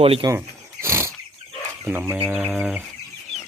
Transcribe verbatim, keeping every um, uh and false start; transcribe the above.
வலிக்கும். நம்ம.